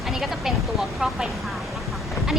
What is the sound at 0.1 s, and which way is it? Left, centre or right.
Speech, centre.